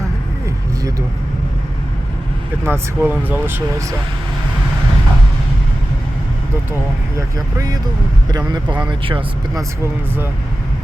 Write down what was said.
І їду. 15 хвилин залишилося до того, як я приїду. Прям непоганий час. 15 хвилин за.